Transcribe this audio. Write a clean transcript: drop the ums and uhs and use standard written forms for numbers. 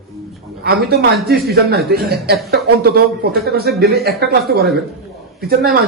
আমি তো মানছি টিচার নাই, তো একটা অন্তত প্রত্যেকটা ক্লাসে ডেলি একটা ক্লাস তো করাবেন। টিচার নাই।